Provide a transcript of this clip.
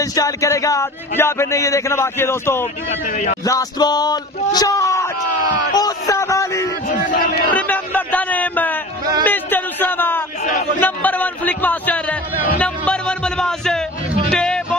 Style करेगा या फिर नहीं, ये देखना बाकी है दोस्तों। Last ball shot, Usama Ali, remember the name Mister Usama, number 1 flick master, number 1 बल्लेबाज।